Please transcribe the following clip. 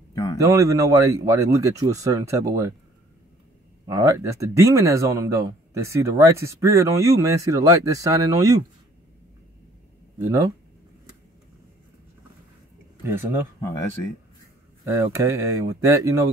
They don't even know why they look at you a certain type of way. All right, that's the demon that's on them, though. They see the righteous spirit on you, man. See the light that's shining on you. You know? Yes, enough. Oh, that's it. Hey, okay. Hey, with that, you know, we're